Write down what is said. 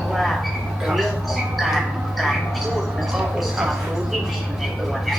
ว่าในเรื่องของการพูดแล้วก็องค์ความรู้ที่มีอยู่ในตัวเนี่ย